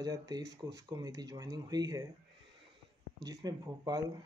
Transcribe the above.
2023 को उसको मेरी ज्वाइनिंग हुई है, जिसमें भोपाल।